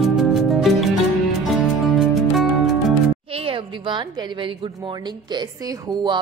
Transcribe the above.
Hey everyone, very very good morning. कैसे हो आप?